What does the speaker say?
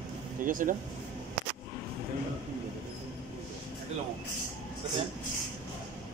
ঠিক আছে, এটা।